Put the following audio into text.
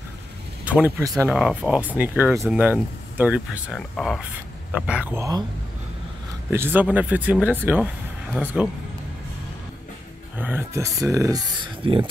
20% off all sneakers and then 30% off the back wall. They just opened up 15 minutes ago. Let's go. All right, this is the